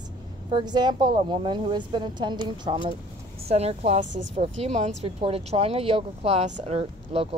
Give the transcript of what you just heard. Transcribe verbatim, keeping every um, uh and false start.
For example, a woman who has been attending trauma center classes for a few months reported trying a yoga class at her local